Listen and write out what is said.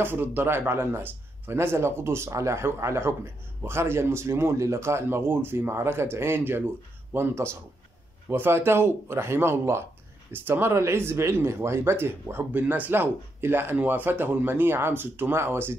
يفرض ضرائب على الناس، فنزل قطز على حكمه، وخرج المسلمون للقاء المغول في معركة عين جالوت وانتصروا. وفاته رحمه الله. استمر العز بعلمه وهيبته وحب الناس له إلى أن وافته المنية عام 660.